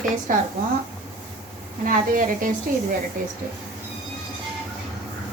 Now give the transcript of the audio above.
டேஸ்ட்டாக இருக்கும். ஏன்னா அது வேறு டேஸ்ட்டு, இது வேறு டேஸ்ட்டு.